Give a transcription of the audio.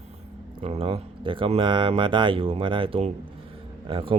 เนาะแต่ก็มาได้อยู่มาได้ตรง ข้อ